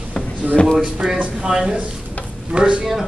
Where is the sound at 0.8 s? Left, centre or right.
Centre.